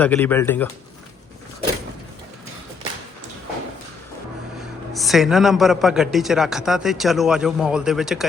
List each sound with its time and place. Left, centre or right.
0.0 s a man's voice: centre
4.9 s a man's voice: centre